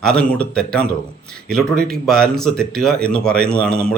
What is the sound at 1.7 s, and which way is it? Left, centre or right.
Speech, right.